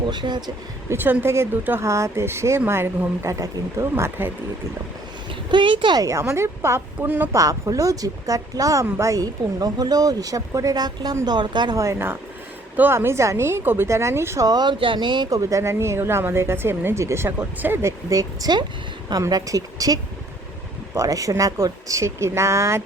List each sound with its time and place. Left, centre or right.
0.1 s speech: right
0.9 s a woman's voice: right
3.2 s speech: right
5.5 s speech: right
6.1 s speech: right
7.7 s speech: right
11.3 s speech: right
11.8 s speech: right
14.4 s speech: right
15.4 s speech: right
17.8 s speech: right